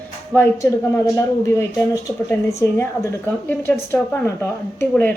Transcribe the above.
White എടുക്കാം. അതല്ല Ruby വൈറ്റാണ് ഇഷ്ടപ്പെട്ടതെന്ന് വെച്ച് കഴിഞ്ഞാൽ അതെടുക്കാം. ലിമിറ്റഡ് സ്റ്റോക്കാണ് കേട്ടോ. അടിപൊളിയായിട്ടുള്ള.